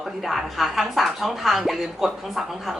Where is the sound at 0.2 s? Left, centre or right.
Centre.